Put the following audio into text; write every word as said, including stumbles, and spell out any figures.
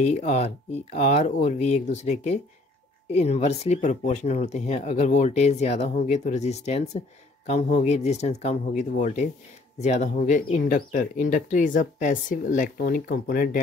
R R और we एक दूसरे के इन्वर्सली प्रोपोर्शनल होते हैं। अगर वोल्टेज ज़्यादा होंगे तो रेजिस्टेंस कम होगी, रेजिस्टेंस कम होगी तो वोल्टेज ज़्यादा होंगे। Inductor inductor is a passive electronic component।